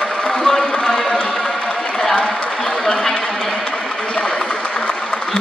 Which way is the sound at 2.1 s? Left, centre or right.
Centre.